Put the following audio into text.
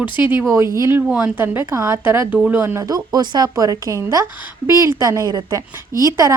ಗುಡಿಸಿದೀವೋ ಇಲ್ವೋ ಅಂತ ಅನ್ಬೇಕು, ಆ ಥರ ಧೂಳು ಅನ್ನೋದು ಹೊಸ ಪೊರಕೆಯಿಂದ ಬೀಳ್ತಾನೆ ಇರುತ್ತೆ. ಈ ಥರ.